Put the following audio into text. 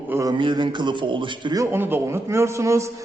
Miyelin kılıfı oluşturuyor. Onu da unutmuyorsunuz.